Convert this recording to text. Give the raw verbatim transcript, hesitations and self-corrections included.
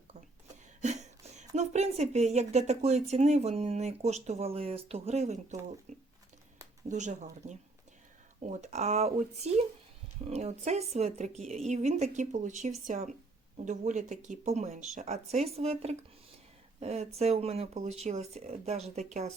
Ну, в принципі, як для такої ціни вони коштували сто гривень, то дуже гарні. От, а оці, оцей светрик, і він такий получився доволі таки поменше. А цей светрик, це у мене вийшла навіть така.